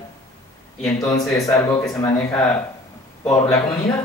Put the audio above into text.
Y entonces algo que se maneja por la comunidad.